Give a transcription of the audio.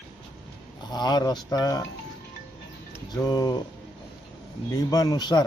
हा रस्ता जो नियमानुसार.